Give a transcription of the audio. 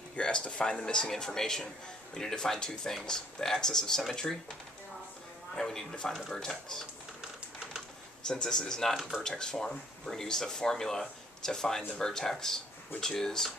You're asked to find the missing information. We need to find two things, the axis of symmetry, and we need to find the vertex. Since this is not in vertex form, we're going to use the formula to find the vertex, which is